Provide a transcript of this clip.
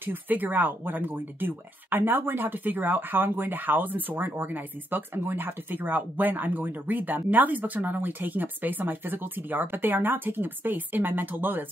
to figure out what I'm going to do with. I'm now going to have to figure out how I'm going to house and store and organize these books. I'm going to have to figure out when I'm going to read them. Now these books are not only taking up space on my physical TBR, but they are now taking up space in my mental load as